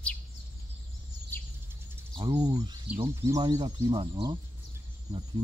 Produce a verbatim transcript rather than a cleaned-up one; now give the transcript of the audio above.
아유, 넌 비만이다, 비만, 어? 야, 비만.